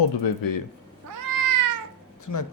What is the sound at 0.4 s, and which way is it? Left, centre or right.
Speech, left.